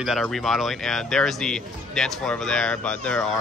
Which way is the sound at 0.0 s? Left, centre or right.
Centre.